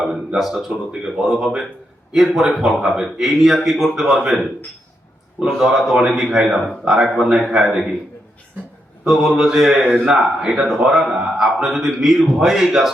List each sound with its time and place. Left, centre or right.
0.3 s speech: centre
9.0 s speech: centre
9.8 s a man's voice: right
10.1 s speech: centre